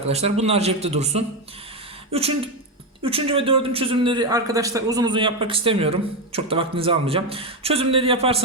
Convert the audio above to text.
Arkadaşlar bunlar cepte dursun. Üçüncü ve dördüncü çözümleri arkadaşlar uzun uzun yapmak istemiyorum. Çok da vaktinizi almayacağım. Çözümleri yaparsanız.